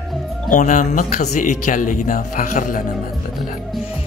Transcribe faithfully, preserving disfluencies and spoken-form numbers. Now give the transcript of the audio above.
Onamni qizi ekanligidan faxrlanaman dedilar.